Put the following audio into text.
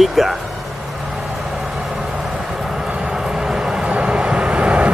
3.